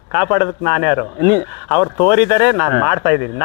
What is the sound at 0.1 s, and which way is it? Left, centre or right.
Speech, centre.